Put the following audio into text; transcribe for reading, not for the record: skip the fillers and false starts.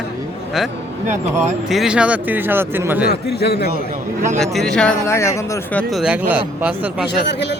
হ্যাঁ, 30,000, 30,000 3 মাসে। 30,000 লাখ, এখন ধরো 70, 1 লাখ, 5,000, 5,000।